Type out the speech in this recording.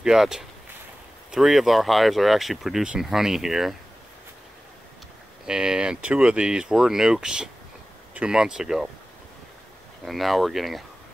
Got three of our hives are actually producing honey here, and two of these were nukes 2 months ago, and now we're getting